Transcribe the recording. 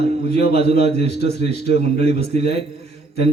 उजव्या बाजूला ज्येष्ठ श्रेष्ठ मंडळी बसलेली आहेत.